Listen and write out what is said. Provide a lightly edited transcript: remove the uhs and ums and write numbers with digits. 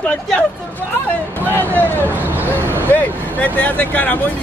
Pateaste, maje. Ey, este ya se encaramó y